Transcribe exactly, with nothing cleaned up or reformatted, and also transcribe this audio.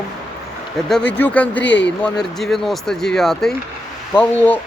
Давидюк Андрей, номер девяносто девятый. Павло.